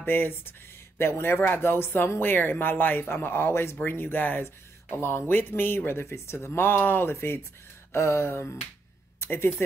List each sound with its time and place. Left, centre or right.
0.0 s speech: left